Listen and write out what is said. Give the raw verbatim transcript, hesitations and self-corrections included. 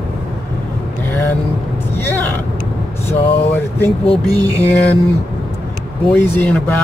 And yeah, so I think we'll be in Boise in about